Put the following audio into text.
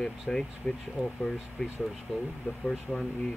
Websites which offers free source code. The first one is